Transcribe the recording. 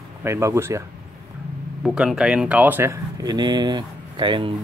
Kain bagus ya. Bukan kain kaos ya, ini kain.